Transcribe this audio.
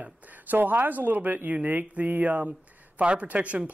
So Ohio's a little bit unique. The fire protection